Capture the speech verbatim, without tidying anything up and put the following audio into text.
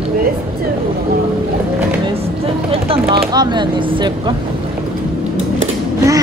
웨스트로 나가는 웨스트? 일단 나가면 있을걸?